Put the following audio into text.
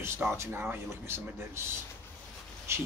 Starting out and you're looking for something that's cheap.